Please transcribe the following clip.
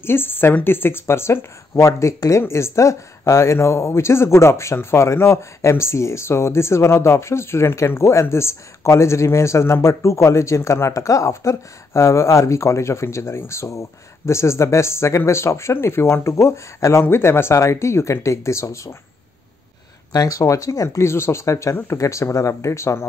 Is 76%, what they claim is the which is a good option for MCA. So this is one of the options student can go, and this college remains as number 2 college in Karnataka after RV College of Engineering. So this is the best, second best option. If you want to go along with MSRIT, you can take this also. Thanks for watching, and please do subscribe channel to get similar updates on